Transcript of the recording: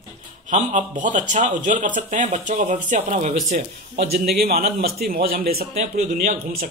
हम अब बहुत अच्छा उज्जवल कर सकते हैं बच्चों का भविष्य, अपना भविष्य, और जिंदगी में आनंद, मस्ती, मौज हम ले सकते हैं, पूरी दुनिया घूम सकते हैं।